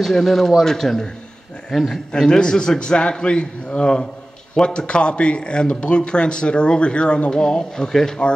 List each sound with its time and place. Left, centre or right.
0.0 s a man's voice: centre
2.1 s speech: centre